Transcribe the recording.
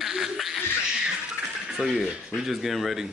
So yeah, we just getting ready.